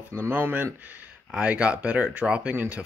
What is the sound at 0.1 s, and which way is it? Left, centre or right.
Speech, right.